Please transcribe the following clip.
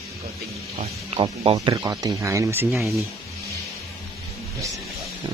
Coating. Powder coating. Nah, ini mesinnya ini.